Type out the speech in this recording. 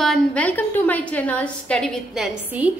Welcome to my channel Study with Nancy.